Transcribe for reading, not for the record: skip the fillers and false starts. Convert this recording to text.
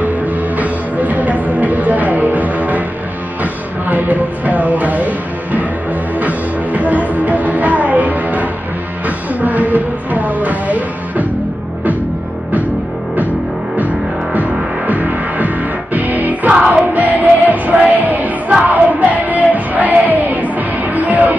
Is the lesson of the day, my little tearaway. The lesson of the day, my little tearaway. So many trees, so many trees. You